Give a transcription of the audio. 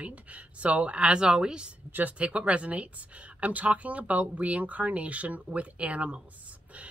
So as always, just take what resonates. I'm talking about reincarnation with animals.